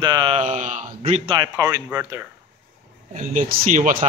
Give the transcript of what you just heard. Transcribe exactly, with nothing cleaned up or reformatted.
The grid tie power inverter. And let's see what happens.